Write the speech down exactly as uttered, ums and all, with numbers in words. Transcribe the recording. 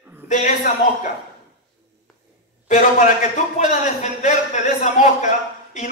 De esa mosca. Pero para que tú puedas defenderte de esa mosca y